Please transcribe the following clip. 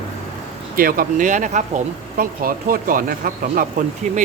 เกี่ยวกับเนื้อนะครับผมต้องขอโทษก่อนนะครับสำหรับคนที่ไม่